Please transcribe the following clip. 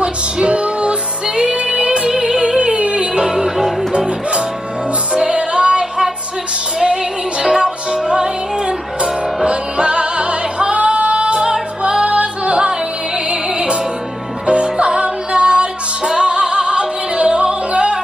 What you see. You said I had to change, and I was trying, but my heart was lying. I'm not a child any longer.